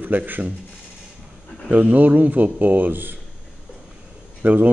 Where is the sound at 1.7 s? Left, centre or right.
Right.